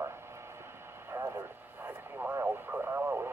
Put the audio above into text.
Hazard, 60 miles per hour.